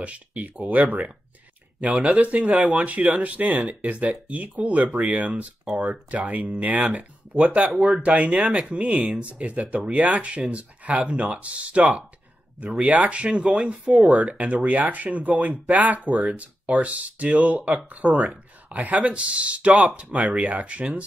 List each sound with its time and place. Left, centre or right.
0.0 s speech: right